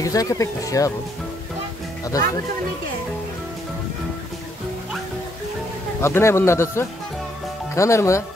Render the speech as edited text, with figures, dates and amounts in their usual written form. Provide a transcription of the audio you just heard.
Güzel köpekmiş ya bu. Adası. Adı ne bunun adası? Kanır mı?